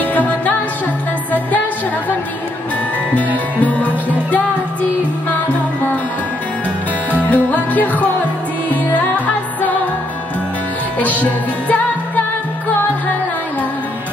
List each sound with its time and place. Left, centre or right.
0.0 s music: left
3.5 s music: centre
7.1 s music: left
11.0 s music: centre